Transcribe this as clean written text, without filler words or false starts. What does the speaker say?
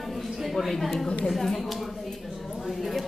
Por 25 céntimos.